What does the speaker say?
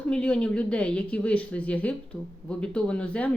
Мільйонів людей, які вийшли з Єгипту в обітовану землю.